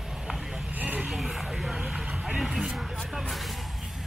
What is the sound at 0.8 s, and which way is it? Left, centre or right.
Vehicle, right.